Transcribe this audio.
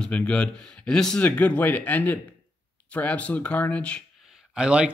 Been good. And this is a good way to end it for Absolute Carnage. I like